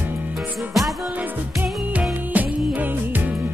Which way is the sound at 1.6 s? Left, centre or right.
Right.